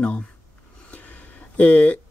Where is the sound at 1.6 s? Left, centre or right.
Left.